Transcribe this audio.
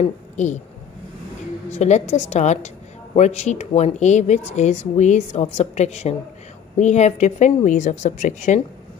1A. So let's start worksheet 1A, which is ways of subtraction. We have different ways of subtraction.